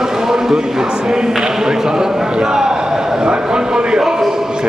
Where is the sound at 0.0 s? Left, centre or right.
Centre.